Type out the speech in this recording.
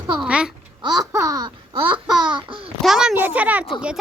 Heh. Tamam, yeter artık, yeter.